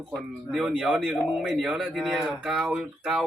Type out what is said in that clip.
คนเหนียวเหนียวนี่ก็มึงไม่เหนียวแล้วทีนี้กาวกาว